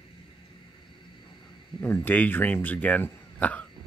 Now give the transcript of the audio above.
Daydreams again.